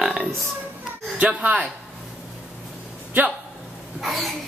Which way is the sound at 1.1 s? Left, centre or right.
Centre.